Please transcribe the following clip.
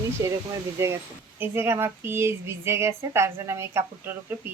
জিনিস এরকমের ভিজে গেছে। এই জায়গায় আমার পিঁয়াজ ভিজে গেছে, তার জন্য আমি এই কাপড়টার উপরে।